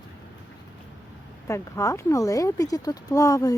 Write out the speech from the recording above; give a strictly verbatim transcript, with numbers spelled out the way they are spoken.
Так гарно лебеді тут плавають.